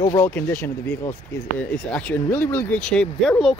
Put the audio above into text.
Overall condition of the vehicle is actually in really, really great shape. Very low.